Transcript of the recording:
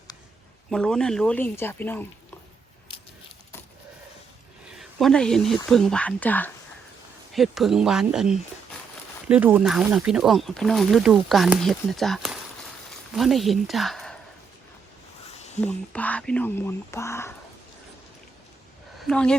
มาโลนั่นโลลิงจ้าพี่น้อง ว่าได้เห็นเห็ดเผิงหวานจ้า เห็ดเผิงหวานอัน ฤดูหนาวนะพี่น้อง พี่น้อง ฤดูกาลเห็ดนะจ้า ว่าได้เห็นจ้า หมุนป่าพี่น้อง หมุนป่า น้องยาย